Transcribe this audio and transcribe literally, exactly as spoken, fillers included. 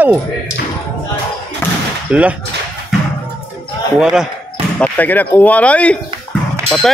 Lah. Kuha ra. Patay ka na, kuha ra eh. Patay.